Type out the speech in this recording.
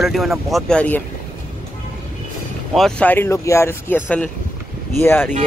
Quality में ना बहुत प्यारी है और सारी लुक यार इसकी असल ये आ रही है।